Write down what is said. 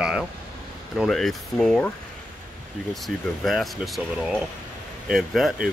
And on the 8th floor, you can see the vastness of it all. And that is